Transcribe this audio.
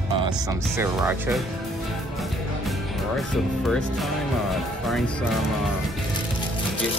Some sriracha. All right, so the first time trying some.